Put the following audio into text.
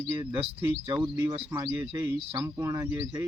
જે 10થી 14 દિવસમાં જે છે એ સંપૂર્ણ જે છે.